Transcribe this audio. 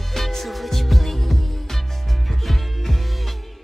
So would you please forgive me?